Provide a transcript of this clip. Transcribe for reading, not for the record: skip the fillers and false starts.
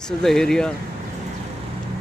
This is the area.